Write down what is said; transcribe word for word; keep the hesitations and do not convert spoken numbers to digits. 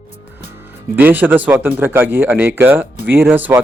ದೇಶದ ಸ್ವಾತಂತ್ರ್ಯಕ್ಕಾಗಿ ಅನೇಕ ವೀರ ಸ್ವಾ.